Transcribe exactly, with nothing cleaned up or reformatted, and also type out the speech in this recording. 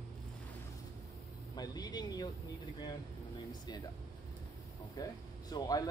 My leading knee, knee to the ground, and then I'm gonna stand up. Okay? So I let